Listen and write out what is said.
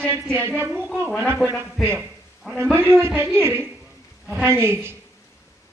Masharti ya ajabu huko wanapoenda kupewa, wanaambiwa ili uwe tajiri afanye hivi.